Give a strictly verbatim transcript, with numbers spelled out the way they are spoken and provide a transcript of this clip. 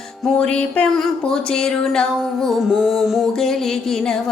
మురిపెంపు చిరునవ్వు మోముగలిగిన.